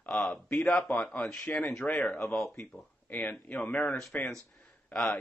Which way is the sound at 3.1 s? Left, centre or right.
Left.